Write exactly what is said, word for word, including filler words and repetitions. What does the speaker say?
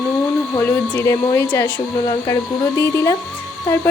নুন, হলুদ, জিরে মরিচ আর শুকনো লঙ্কার গুঁড়ো দিয়ে দিলাম। তারপর।